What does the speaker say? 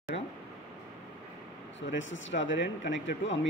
So resistor other end connected to ammeter.